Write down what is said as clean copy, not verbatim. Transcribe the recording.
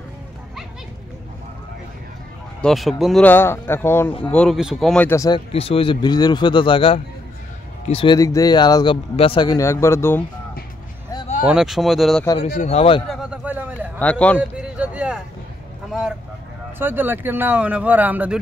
দর্শক বন্ধুরা, এখন গরু কিছু কমাইতেছে, কিছু ওই যে ব্রিজের উপরে জায়গা, কিছু এদিক দিয়ে। আর আজকে বেচা কিনে একবারে দম, অনেক সময় ধরে দেখার বেশি। হ্যাঁ ভাই, হ্যাঁ কোন? আমার 14 লাখ টাকা না হয় পরে আমরা।